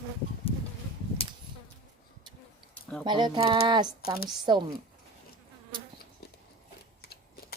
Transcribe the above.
มาเลยค่ะ ตำส้ม